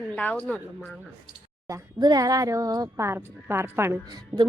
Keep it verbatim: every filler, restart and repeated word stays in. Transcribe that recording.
ഉണ്ടാവുന്നുള്ളൂ മാങ്ങ. ഇത് വേറെ ആരോ പാർ പാർപ്പാണ് ഇത്.